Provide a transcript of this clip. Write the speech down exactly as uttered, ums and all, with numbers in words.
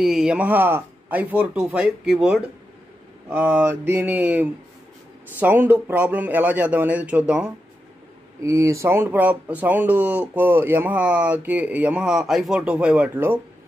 ఈ Yamaha I four two five keyboard, దీని sound problem ఎలా చేద్దాం అనేది చూద్దాం. ఈ సౌండ్ ప్రా sound co యమహాకి Yamaha I four two five వాటిలో.